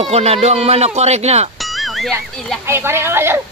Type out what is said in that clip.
Rokona doang mana korekna? Ya ilah, ayo korek apa lu?